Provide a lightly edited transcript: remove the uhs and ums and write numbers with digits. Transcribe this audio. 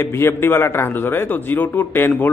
VFD वाला transducer है तो 0 to 10 volt.